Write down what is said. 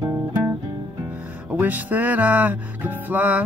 I wish that I could fly.